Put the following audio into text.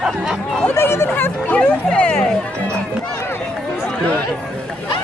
Oh, they even have music.